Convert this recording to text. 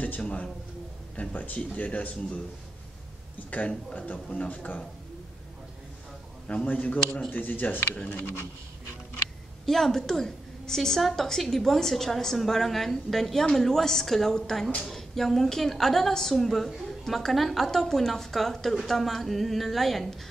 Tercemar dan pakcik tiada sumber ikan ataupun nafkah. Ramai juga orang terjejas kerana ini. Ya, betul. Sisa toksik dibuang secara sembarangan dan ia meluas ke lautan yang mungkin adalah sumber makanan ataupun nafkah, terutama nelayan.